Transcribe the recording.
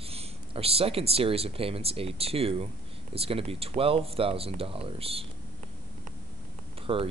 Our second series of payments, A2, is going to be $12,000 per